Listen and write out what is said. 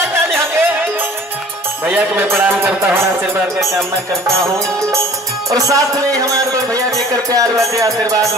भैया को मैं प्रणाम करता हूँ, आशीर्वाद का कामना करता हूँ। और साथ में हमारे बड़ भैया लेकर प्यार बाटे आशीर्वाद।